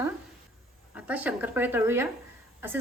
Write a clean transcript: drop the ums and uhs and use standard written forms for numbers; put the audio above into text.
आता शंकरपाळे तळूया. असे.